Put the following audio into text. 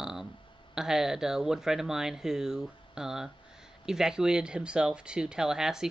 I had one friend of mine who evacuated himself to Tallahassee,